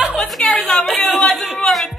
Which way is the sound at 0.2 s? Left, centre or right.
Centre.